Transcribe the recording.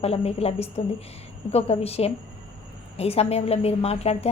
ఫలం మీకు లభిస్తుంది. ఇంకొక విషయం, ఈ సమయంలో మీరు మాట్లాడితే.